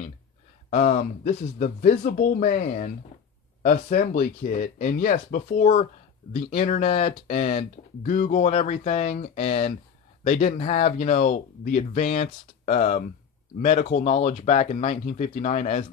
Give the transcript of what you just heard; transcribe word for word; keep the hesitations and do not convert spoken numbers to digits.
Um, this is the Visible Man assembly kit. And yes, before the internet and Google and everything, and they didn't have, you know, the advanced um, medical knowledge back in nineteen fifty-nine as